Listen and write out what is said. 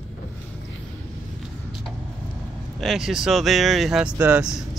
As you saw there, it has the